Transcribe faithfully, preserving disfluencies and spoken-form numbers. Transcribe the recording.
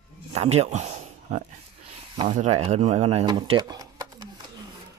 tám triệu. Đấy. Nó sẽ rẻ hơn mấy con này là một triệu.